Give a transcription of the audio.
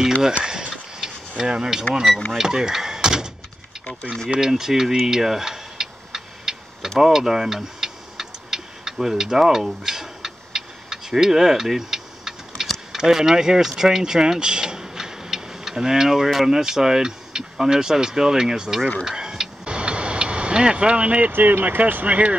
What? Yeah, and there's one of them right there. Hoping to get into the ball diamond with his dogs. Screw that, dude. Oh, and right here is the train trench. And then over here on this side, on the other side of this building is the river. And I finally made it to my customer here.